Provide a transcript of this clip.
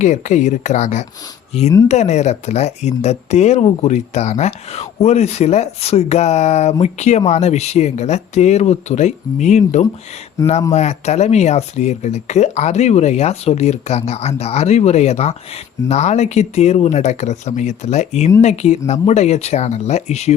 பங்கேற்க இருக்கிறாங்க. இந்த நேரத்தில் இந்த தேர்வு குறித்தான ஒரு சில முக்கியமான விஷயங்களை தேர்வுத்துறை மீண்டும் நம்ம தலைமை ஆசிரியர்களுக்கு அறிவுரையாக சொல்லியிருக்காங்க. அந்த அறிவுரையை தான் நாளைக்கு தேர்வு நடக்கிற சமயத்தில் இன்னைக்கு நம்முடைய சேனலில் இஷ்யூ.